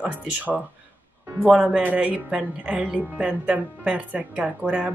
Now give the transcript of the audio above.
Azt is, ha valamerre éppen ellibbentem percekkel korábban.